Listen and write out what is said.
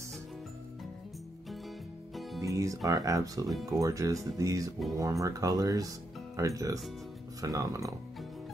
These are absolutely gorgeous. These warmer colors are just phenomenal.